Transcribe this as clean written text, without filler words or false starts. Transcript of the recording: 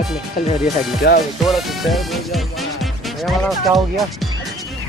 चल रही साइड में। क्या थोड़ा सा साइड हो जाओ। भैया हमारा क्या हो गया?